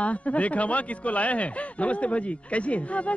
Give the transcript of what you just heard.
देखा माँ किसको लाए हैं। नमस्ते भौजी, कैसी हैं? हाँ।